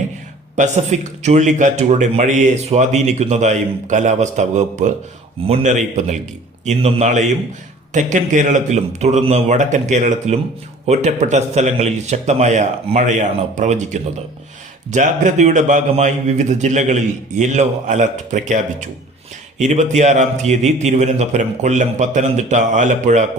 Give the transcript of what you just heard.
Pacific ചുഴലിക്കാറ്റുകളുടെ മഴയെ സ്വാധീനിക്കുന്നതായും കാലാവസ്ഥാ വകുപ്പ് മുന്നറിയിപ്പ് നൽകി. ഇന്നും നാളെയും തെക്കൻ കേരളത്തിലും തുടർന്ന് വടക്കൻ കേരളത്തിലും ഒറ്റപ്പെട്ട സ്ഥലങ്ങളിൽ ശക്തമായ മഴയാണ് പ്രവചിക്കുന്നത്. ജാഗ്രതയുടെ ഭാഗമായി വിവിധ ജില്ലകളിൽ യെല്ലോ അലർട്ട് പ്രഖ്യാപിച്ചു. 26-ാം തീയതി തിരുവനന്തപുരം, കൊല്ലം, പത്തനംതിട്ട, ആലപ്പുഴ.